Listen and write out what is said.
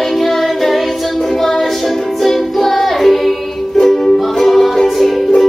แค่ไหนจนกว่าฉันจะใกล้ บอกที